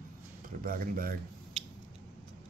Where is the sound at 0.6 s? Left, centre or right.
Right.